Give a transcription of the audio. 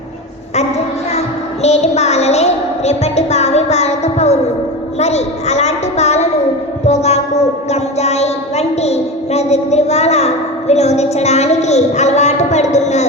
అధ్యక్ష, నేటి బాలలే రేపటి భావి భారత పౌరులు. మరి అలాంటి బాలలు పొగాకు, గంజాయి వంటి మాదక ద్రవ్యాల వినియోగించడానికి అలవాటు పడుతున్నారు.